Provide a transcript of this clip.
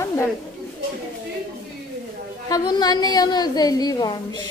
Da. Ha, bunun anne yanı özelliği varmış.